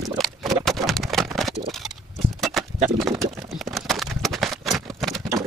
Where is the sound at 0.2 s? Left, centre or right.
Centre.